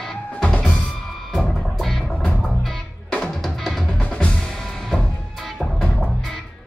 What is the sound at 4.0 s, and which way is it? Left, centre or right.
Percussion, centre.